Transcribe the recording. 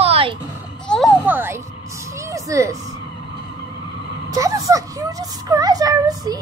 Oh my Jesus! That is the hugest scratch I ever seen.